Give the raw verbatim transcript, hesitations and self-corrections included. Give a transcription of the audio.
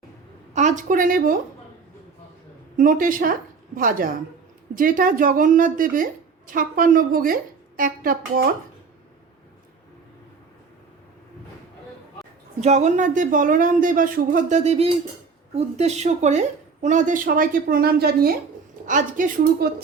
আজ করে নেব নোটে শাক ভাজা, যেটা জগন্নাথ দেবের ছাপ্পান্ন ভোগের একটা পদ। জগন্নাথ দেব, বলরাম দেব আর সুভদ্রা দেবীর উদ্দেশ্য করে ওনাদের সবাইকে প্রণাম জানিয়ে আজকে শুরু করছি।